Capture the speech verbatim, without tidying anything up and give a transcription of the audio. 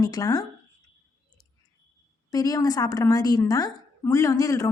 பண்ணிக்கலாம். பெரியவங்க சாப்பிட்ற மாதிரி இருந்தால் முள் வந்து இதில் ரொம்ப.